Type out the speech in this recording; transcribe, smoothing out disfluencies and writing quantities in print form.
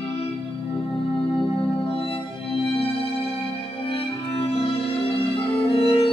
(no speech)